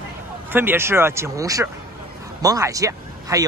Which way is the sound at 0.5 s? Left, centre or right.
Centre.